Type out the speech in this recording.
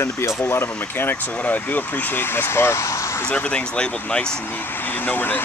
To be a whole lot of a mechanic, so what I do appreciate in this car is everything's labeled nice and neat. You know where to